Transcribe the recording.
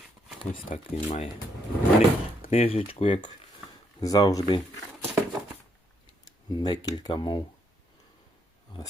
Ось так він має книжечку, як завжди. Декілька мов.